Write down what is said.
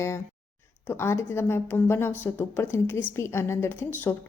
તો આ રીતે તમે અપમ બનાવશો તો ઉપરથી ક્રિસ્પી અને અંદરથી સોફ્ટ.